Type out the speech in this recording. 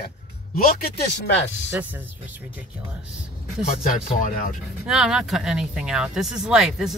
Look at this mess. This is just ridiculous. Cut that part out. No, I'm not cutting anything out. This is life. This